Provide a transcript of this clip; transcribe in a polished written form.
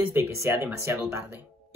De que sea demasiado tarde.